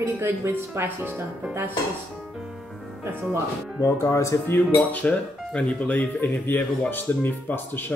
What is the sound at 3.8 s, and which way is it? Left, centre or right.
Speech, left.